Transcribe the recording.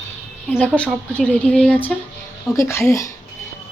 এই দেখো সব কিছু রেডি হয়ে গেছে, ওকে খাইয়ে।